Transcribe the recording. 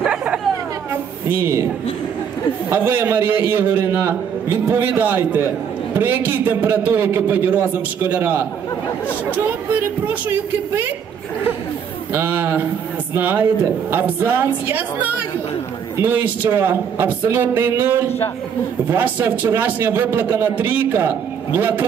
Ні. А ви, Марія Ігорівна, відповідайте, при якій температурі кипить розум школяра? Що, перепрошую, кипить? А, знаєте, абзац? Я знаю. Ну і що? Абсолютний нуль? Ваша вчорашня виплакана трійка була.